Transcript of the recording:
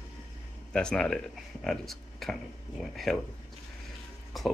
That's not it. I just kind of went hella close.